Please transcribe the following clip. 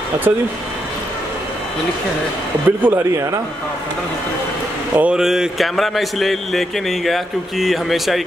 अच्छा जी, ये लिखे है, बिल्कुल हरी है ना। और कैमरा मैं इसलिए लेके नहीं गया क्योंकि हमेशा ही।